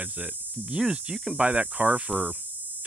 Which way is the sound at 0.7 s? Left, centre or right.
Centre.